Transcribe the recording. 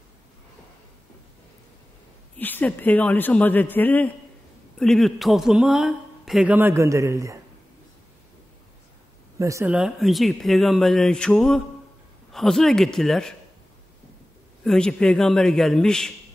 İşte Peygamber Aleyhisselam Hazretleri öyle bir topluma peygamber gönderildi. Mesela önceki peygamberlerin çoğu hazıra gittiler. Önce peygamber gelmiş.